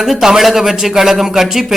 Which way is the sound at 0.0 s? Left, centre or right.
Centre.